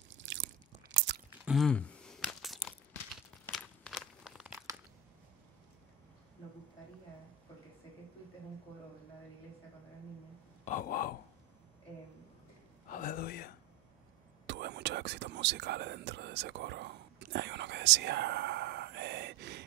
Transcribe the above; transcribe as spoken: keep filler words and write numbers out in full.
Mm. Nos gustaría, porque sé que estuviste en un coro, ¿verdad?, de la iglesia cuando eras niño. Oh, wow. Eh, Aleluya. Tuve muchos éxitos musicales dentro de ese coro. Hay uno que decía, eh,